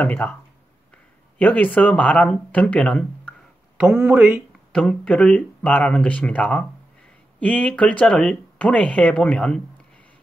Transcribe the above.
입니다. 여기서 말한 등뼈는 동물의 등뼈를 말하는 것입니다. 이 글자를 분해해 보면